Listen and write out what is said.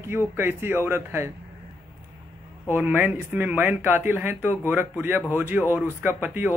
कि वो कैसी औरत है। और मैन इसमें मैन कातिल हैं तो गोरखपुरिया भौजी और उसका पति।